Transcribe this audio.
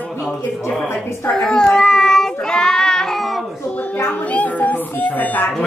Week is different. Like they start every Wednesday night. So but that one is the receipt said that.